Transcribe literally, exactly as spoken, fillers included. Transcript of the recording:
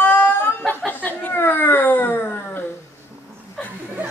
Sure.